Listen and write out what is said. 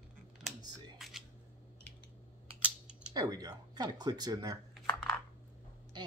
Let's see. There we go. Kind of clicks in there.